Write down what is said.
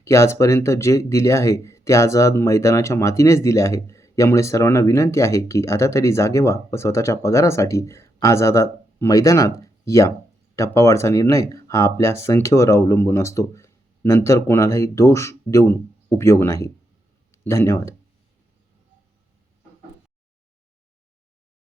की आजपर्यंत जे दिले आहे ते आझाद मैदानाच्या मातीनेच दिले आहे. यामुळे सर्वांना विनंती आहे की आता तरी जागे व्हा व स्वतःच्या पगारासाठी आझाद मैदानात या. टप्पावाढचा निर्णय हा आपल्या संख्येवर अवलंबून असतो. नंतर कोणालाही दोष देऊन उपयोग नाही. धन्यवाद.